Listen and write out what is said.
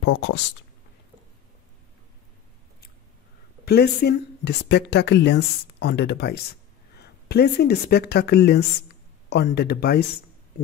Focused. Placing the spectacle lens on the device. Placing the spectacle lens on the device.